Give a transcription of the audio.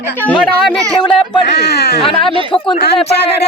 Mud आम्ही ठेवलंय पडी आणि आम्ही फुकून दिलंय.